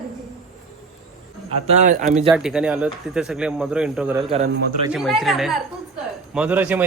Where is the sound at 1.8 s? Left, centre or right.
Right.